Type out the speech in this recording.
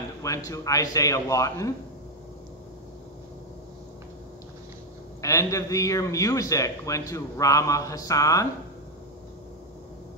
Went to Isaiah Lawton. End of the Year Music went to Rama Hassan.